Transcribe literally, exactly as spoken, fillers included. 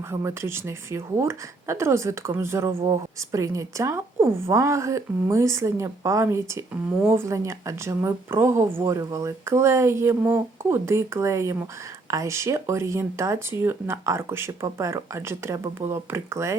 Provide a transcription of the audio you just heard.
Геометричних фігур, над розвитком зорового сприйняття, уваги, мислення, пам'яті, мовлення, адже ми проговорювали клеїмо, куди клеїмо, а ще орієнтацію на аркуші паперу, адже треба було приклеїти.